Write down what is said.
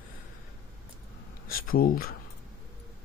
Spooled.